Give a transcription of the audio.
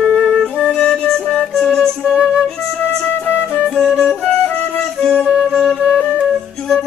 Knowing it's right till it's wrong. It's such a perfect when you had it with you all along. You.